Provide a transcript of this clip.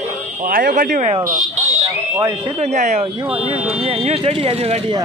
ओ आयो गाड़ी में आयो तो। ओए, सीधो नहीं आयो, यूं यूं घूमिए, यूं चढ़ी है जो गाड़ी है।